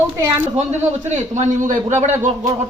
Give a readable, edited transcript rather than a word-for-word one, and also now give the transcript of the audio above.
আমি ফোন দিমু, বুঝছো নি? তোমার নিমু গাই, বুড়া বেটা ঘর।